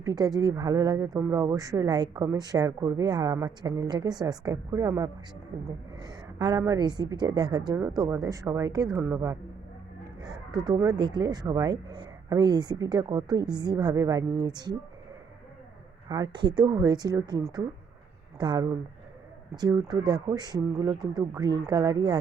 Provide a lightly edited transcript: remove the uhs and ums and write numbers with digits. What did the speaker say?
রেসিপিটা যদি ভালো লাগে তোমরা অবশ্যই like, comment, share করবে আর আমার চ্যানেলটাকে সাবস্ক্রাইব করে আমার পাশে থাকবে। আর আমার রেসিপিটা দেখার জন্য তোমাদের সবাইকে ধন্যবাদ। তো তোমরা দেখলে সবাই আমি রেসিপিটা কত ইজিভাবে বানিয়েছি আর খেতেও হয়েছিল কিন্তু দারুণ। যেহেতু দেখো শিমগুলো কিন্তু গ্রিন কালারই।